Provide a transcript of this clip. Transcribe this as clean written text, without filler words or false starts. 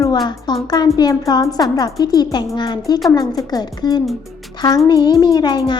รัวของการเตรียมพร้อมสำหรับพิธีแต่งงานที่กำลังจะเกิดขึ้น ทั้งนี้มีรายงาน